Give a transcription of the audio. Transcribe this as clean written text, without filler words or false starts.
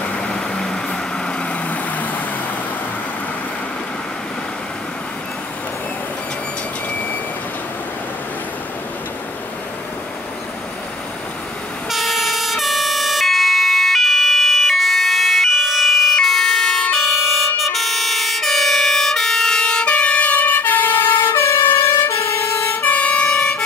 (no speech)